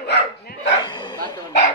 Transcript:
Bato.